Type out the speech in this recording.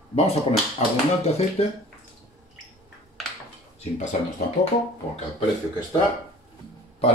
Vamos a poner abundante aceite, sin pasarnos tampoco, porque al precio que está. Para